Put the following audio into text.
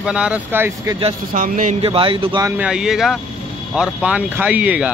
बनारस का, इसके जस्ट सामने इनके भाई की दुकान में आइएगा और पान खाइएगा।